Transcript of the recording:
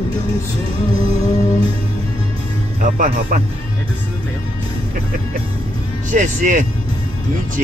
好棒，好棒！哎，这是没有。谢谢怡姐。